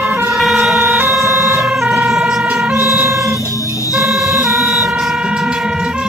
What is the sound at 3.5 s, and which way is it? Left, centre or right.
Music, left.